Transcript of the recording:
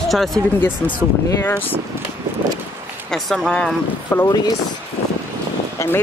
Try to see if we can get some souvenirs and some floaties. And maybe.